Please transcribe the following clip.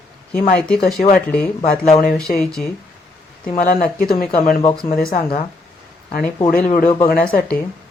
ही माहिती कशी वाटली भात लावणीविषयीची, ती मला नक्की तुम्ही कमेंट बॉक्समध्ये सांगा आणि पुढील व्हिडिओ बघण्यासाठी.